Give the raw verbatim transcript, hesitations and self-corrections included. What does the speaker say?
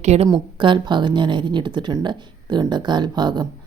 മുക്കാൽ ഭാഗം ഞാൻ അരിഞ്ഞെടുത്തിട്ടുണ്ട്. ഇത് കണ്ടോ, കാൽ ഭാഗം.